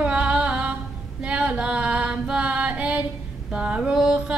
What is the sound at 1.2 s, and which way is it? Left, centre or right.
Female singing, centre.